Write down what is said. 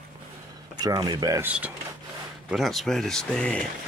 Try my best. But that's where to stay.